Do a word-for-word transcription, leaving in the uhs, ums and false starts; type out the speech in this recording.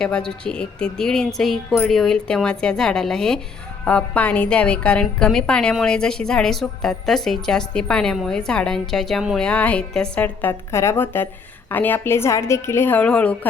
बाजूची एक ते दीड इंच ही कोरडी होईल तेव्हाच या झाडाला हे पाणी द्यावे, कारण कमी पाण्यामुळे जशी झाडे सुकतात तसेच जास्ती पाण्यामुळे झाडांच्या ज्या मुळ्या आहेत त्या सडतात, खराब होतात आणि आपले झाड देखील हळूहळू.